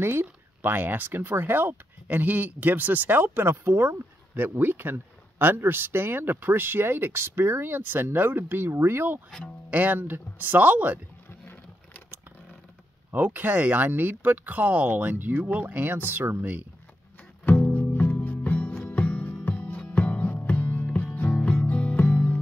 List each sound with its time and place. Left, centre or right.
0.0 s speech: right
11.2 s a sound: left
13.1 s speech: right
17.5 s music: left